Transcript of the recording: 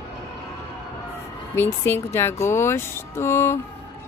25 de agosto.